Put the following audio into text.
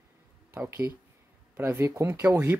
Tá ok? Para ver como que é o